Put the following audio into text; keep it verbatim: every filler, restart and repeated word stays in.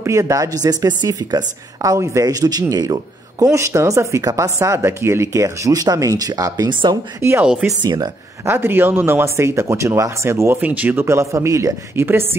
Propriedades específicas, ao invés do dinheiro. Constanza fica passada que ele quer justamente a pensão e a oficina. Adriano não aceita continuar sendo ofendido pela família e precisa